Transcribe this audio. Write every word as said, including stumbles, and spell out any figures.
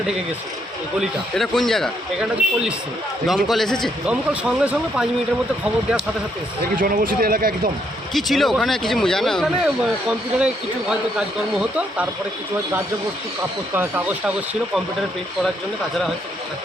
ঢেকে গেছে এই গলিটা। এটা কোন জায়গা? এখানটা হচ্ছে পল্লীশ্রী। দমকল এসেছে? দমকল সঙ্গে সঙ্গে পাঁচ মিনিটের মধ্যে খবর দেওয়ার সাথে সাথে এসেছে। এটা কি জনবসতি এলাকা একদম? কি ছিল ওখানে কিছু জানা? ওইখানে কম্পিউটারে কিছু হয়তো কাজকর্ম হতো, তারপরে কিছু হয়তো রাজ্য বস্তু, কাপড়, কাগজ টাগজ ছিল কম্পিউটারে প্রিন্ট করার জন্য, তাছাড়া হয়তো কিছু থাকতে।